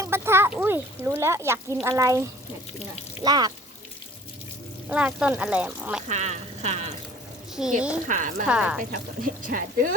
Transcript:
ปะทะอุ้ย รู้แล้วอยากกินอะไร อยากกินอะไร รากต้นอะไรแม่ ขา ขี เก็บขามา ขา ไปทำกับชาดื้อ